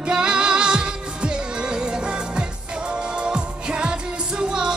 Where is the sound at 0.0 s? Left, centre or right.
Centre.